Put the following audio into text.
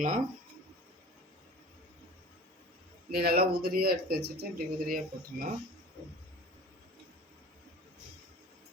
இப்படி நல்லா உதிரியாக எடுத்து வச்சுட்டு இப்படி உதிரியாக போட்டுடலாம்.